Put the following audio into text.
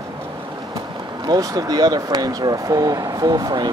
Most of the other frames are a full frame.